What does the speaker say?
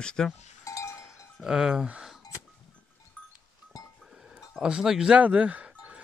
Aslında güzeldi.